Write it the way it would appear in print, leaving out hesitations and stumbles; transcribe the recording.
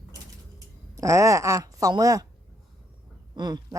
เออ อ่ะ สองมือ